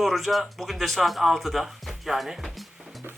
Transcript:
Oruca bugün de saat 6'da yani.